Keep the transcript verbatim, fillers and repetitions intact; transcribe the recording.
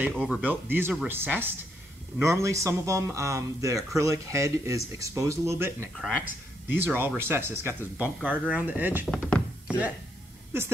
Overbuilt. These are recessed. Normally some of them, um, the acrylic head is exposed a little bit and it cracks. These are all recessed. It's got this bump guard around the edge. Yeah. This